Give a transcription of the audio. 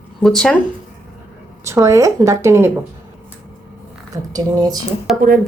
বুঝছেন? 6-এ দাগ টেনে নেব। দাগ টেনে নিয়েছি। কাপড়ের।